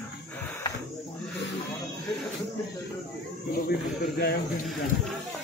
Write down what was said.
चलो भी मंदिर जाए।